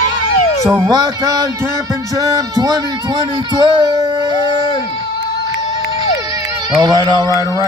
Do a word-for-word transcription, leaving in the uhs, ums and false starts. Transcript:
So rock on Camp and Jam twenty twenty-three! All right, all right, all right.